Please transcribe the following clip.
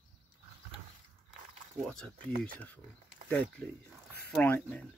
What a beautiful, deadly, frightening.